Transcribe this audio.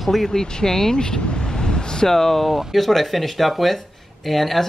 Completely changed. So here's what I finished up with. And as